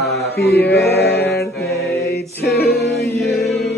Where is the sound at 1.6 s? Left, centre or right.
Left.